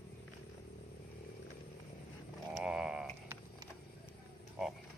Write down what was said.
Oh.